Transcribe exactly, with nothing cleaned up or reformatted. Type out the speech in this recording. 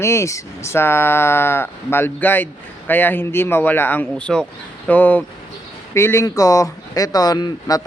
Sa valve guide, kaya hindi mawala ang usok. So feeling ko ito.